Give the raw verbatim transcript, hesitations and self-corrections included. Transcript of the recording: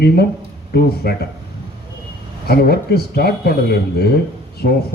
Minimum two fathom. அந்த work start பண்ணதுலேருந்து so.